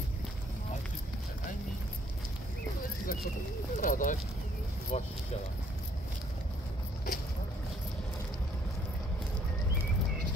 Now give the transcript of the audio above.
Czekaj mi. Leci za kotem, radość właściciela.